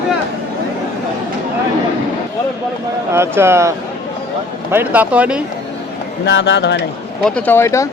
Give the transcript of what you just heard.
আচ্ছা ভাই, এটা দাঁত হয়নি? না, দাঁত হয় নাই। কত চাওয়া এটা?